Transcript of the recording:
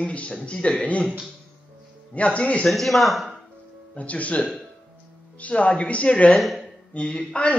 历神迹的原因。你要经历神迹吗？那就是，是啊，有一些人，你按。